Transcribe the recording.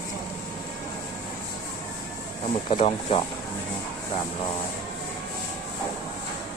ปลาหมึกกระดองเจาะนะฮะ300